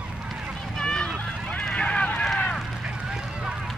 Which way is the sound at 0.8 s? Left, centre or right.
Centre.